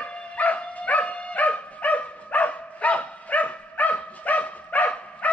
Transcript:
(no speech)